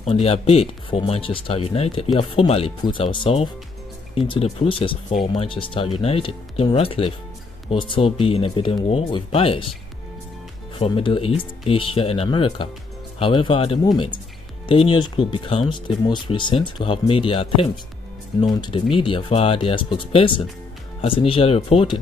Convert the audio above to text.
On their bid for Manchester United. We have formally put ourselves into the process for Manchester United. Jim Ratcliffe will still be in a bidding war with buyers from Middle East, Asia and America. However, at the moment, the Ineos Group becomes the most recent to have made their attempt known to the media via their spokesperson. As initially reported,